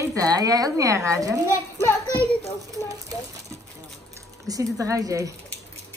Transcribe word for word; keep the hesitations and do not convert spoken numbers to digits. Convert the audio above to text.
Eten, jij ook niet, hè, Raja? Nee, maar kan je dit openmaken? Hoe ziet het eruit, Jay?